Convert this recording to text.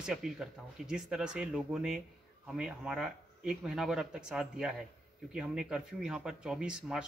से अपील करता हूँ कि जिस तरह से लोगों ने हमें हमारा एक महीना भर अब तक साथ दिया है, क्योंकि हमने कर्फ्यू यहाँ पर 24 मार्च।